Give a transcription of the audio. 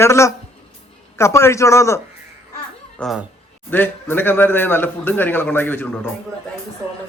കേട്ടല്ലോ, കപ്പ കഴിച്ചോണോന്ന്. ആ ദേ, നിനക്ക് എന്തായാലും ദേ നല്ല ഫുഡും കാര്യങ്ങളൊക്കെ ഉണ്ടാക്കി വെച്ചിട്ടുണ്ട് കേട്ടോ. Thank you so much.